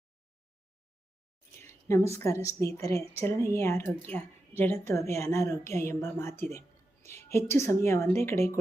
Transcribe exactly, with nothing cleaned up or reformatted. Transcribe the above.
ನಮಸ್ಕಾರ ಸ್ನೇಹಿತರೆ, ಚಲನೆಯೇ ಆರೋಗ್ಯ, ಜಡತ್ವವೇ ಅನಾರೋಗ್ಯ ಎಂಬ ಮಾತಿದೆ. ಹೆಚ್ಚು ಸಮಯ ಒಂದೇ ಕಡೆ.